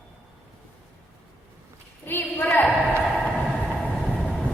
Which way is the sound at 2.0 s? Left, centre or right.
Left.